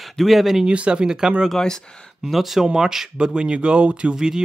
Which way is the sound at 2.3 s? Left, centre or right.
Centre.